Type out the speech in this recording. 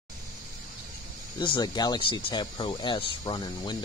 This is a Galaxy Tab Pro S running Windows.